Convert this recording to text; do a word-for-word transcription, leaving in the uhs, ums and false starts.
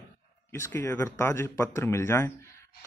इसके अगर ताज़े पत्र मिल जाएं।